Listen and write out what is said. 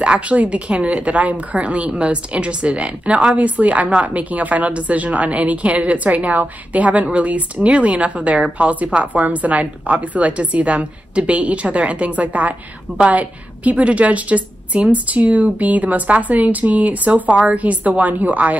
Actually the candidate that I am currently most interested in. Now, obviously, I'm not making a final decision on any candidates right now. They haven't released nearly enough of their policy platforms, and I'd obviously like to see them debate each other and things like that. But Pete Buttigieg just seems to be the most fascinating to me. So far, he's the one who I